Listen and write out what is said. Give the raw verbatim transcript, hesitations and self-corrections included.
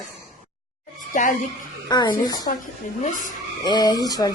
Geldik. Aynen. Siz fark etmediniz. Ee, hiç fark.